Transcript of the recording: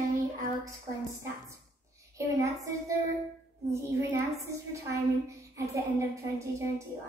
Alex Glenn stats. He announced his retirement at the end of 2021.